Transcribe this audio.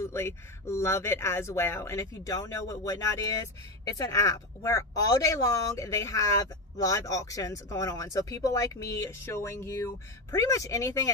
Love it as well. And if you don't know what Whatnot is, it's an app where all day long they have live auctions going on. So people like me showing you pretty much anything.